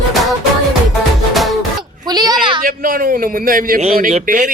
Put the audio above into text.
పులి కదా. ఏం చెప్పినావు నువ్వు? నువ్వు ముందు ఏం చెప్పినావు? నీకు డేర్.